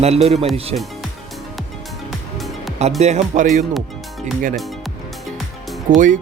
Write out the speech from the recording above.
നല്ലൊരു മനുഷ്യൻ. അദ്ദേഹം പറയുന്നു ഇങ്ങനെ: